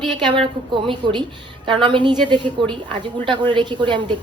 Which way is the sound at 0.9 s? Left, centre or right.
Centre.